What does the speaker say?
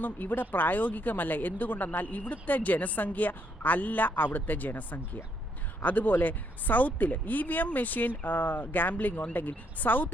ഇവിടെ പ്രായോഗികമല്ല. എന്തുകൊണ്ടെന്നാൽ ഇവിടുത്തെ ജനസംഖ്യ അല്ല അവിടുത്തെ ജനസംഖ്യ. അതുപോലെ സൗത്തിൽ EVM machine gambling ഉണ്ടെങ്കിൽ സൗത്ത്